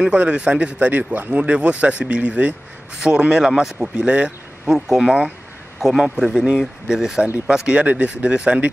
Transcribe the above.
Contre les incendies, c'est-à-dire quoi? Nous devons sensibiliser, former la masse populaire pour comment prévenir des incendies. Parce qu'il y a des incendies.